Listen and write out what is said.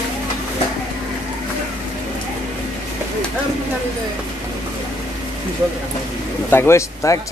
Tek wis, tek.